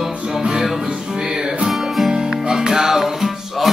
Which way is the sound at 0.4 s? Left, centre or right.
Right.